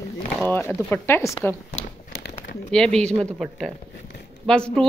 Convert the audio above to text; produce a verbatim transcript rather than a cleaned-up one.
और दुपट्टा है इसका, ये बीच में दुपट्टा है बस। टू।